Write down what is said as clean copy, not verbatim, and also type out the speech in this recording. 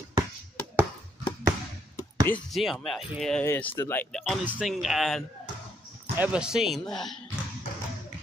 This gym out here is the only thing I've ever seen.